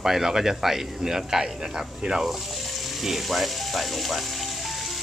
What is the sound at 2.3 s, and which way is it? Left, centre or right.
Music, centre.